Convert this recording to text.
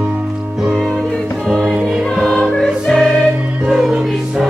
Will you join in our crusade? Who will be strong?